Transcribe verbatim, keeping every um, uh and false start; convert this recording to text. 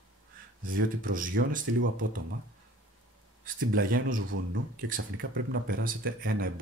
Διότι προσγειώνεστε λίγο απότομα στην πλαγιά ενός βουνού και ξαφνικά πρέπει να περάσετε ένα εμπόδιο.